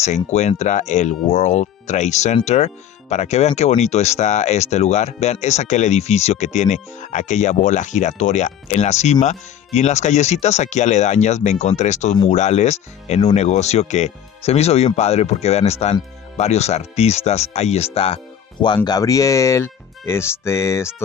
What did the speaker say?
Se encuentra el World Trade Center. Para que vean qué bonito está este lugar. Vean, es aquel edificio que tiene aquella bola giratoria en la cima. Y en las callecitas aquí aledañas me encontré estos murales en un negocio que se me hizo bien padre porque vean, están varios artistas. Ahí está Juan Gabriel, esto.